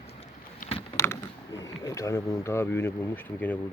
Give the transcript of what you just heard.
Bir tane bunun daha büyüğünü bulmuştum. Gene buldum.